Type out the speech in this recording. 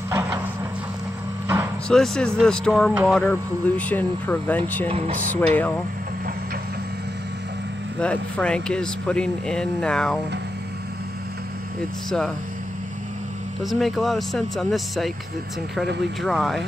So this is the stormwater pollution prevention swale that Frank is putting in now. It's doesn't make a lot of sense on this site because it's incredibly dry.